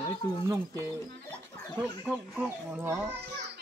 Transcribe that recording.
Ib tug mloog ces nklooj nklooj nklooj no.